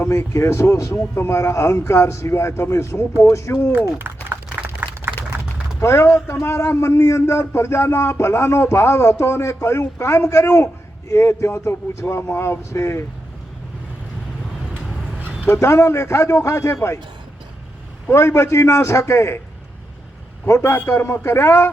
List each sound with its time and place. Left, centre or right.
0.0 s a man's voice: left
3.9 s a sound: right
5.8 s a man's voice: left
15.4 s a man's voice: left
18.1 s a man's voice: left
20.5 s a man's voice: left